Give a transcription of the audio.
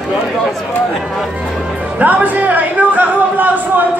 Dames en heren, ik wil graag een applaus voor het